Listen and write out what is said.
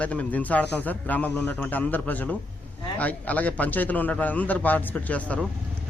అయితే మేము దింస ఆడతాం సార్. గ్రామంలో ఉన్నటువంటి అందరు ప్రజలు, అలాగే పంచాయతీలో ఉన్నటువంటి అందరు పార్టిసిపేట్ చేస్తారు.